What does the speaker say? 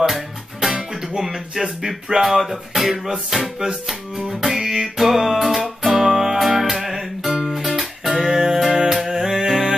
Could the woman just be proud of heroes supposed to be born?